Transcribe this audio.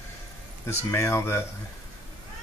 This male that